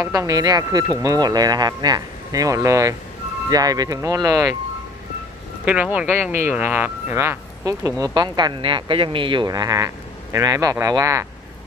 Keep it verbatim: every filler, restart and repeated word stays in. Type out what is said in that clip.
ตรงนี้เนี่ยคือถุงมือหมดเลยนะครับ เนี่ยมีหมดเลยใหญ่ไปถึงนู่นเลย ขึ้นมาข้างบนก็ยังมีอยู่นะครับ เห็นปะพวกถุงมือป้องกันเนี่ยก็ยังมีอยู่นะฮะ เห็นไหมบอกแล้วว่า